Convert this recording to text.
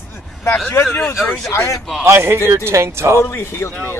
Max, you have to deal with drinks. I hate your tank top. Totally healed me.